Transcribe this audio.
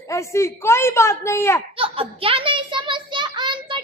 ऐसी कोई बात नहीं है। तो अब क्या नई समस्या आन पड़ी?